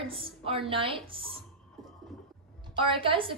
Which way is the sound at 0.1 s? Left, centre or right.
Centre.